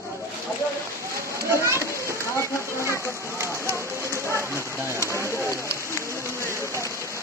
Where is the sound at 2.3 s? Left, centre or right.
Left.